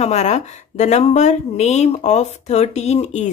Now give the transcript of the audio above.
हमारा the number name of 13 is.